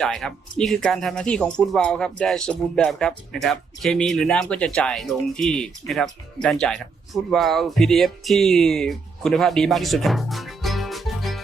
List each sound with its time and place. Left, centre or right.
0.0 s speech: centre